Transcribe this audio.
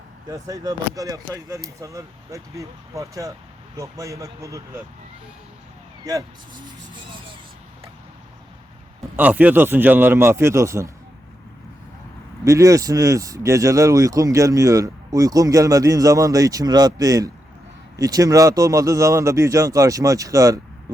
Gelseydiler mangal yapsaydılar insanlar belki bir parça lokma yemek bulurdular. Gel. Afiyet olsun canlarım, afiyet olsun. Biliyorsunuz geceler uykum gelmiyor. Uykum gelmediğim zaman da içim rahat değil. İçim rahat olmadığı zaman da bir can karşıma çıkar.